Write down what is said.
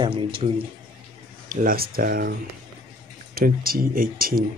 Amejoin last 2018.